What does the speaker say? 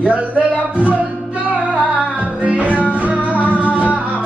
Y al de la Puerta Real.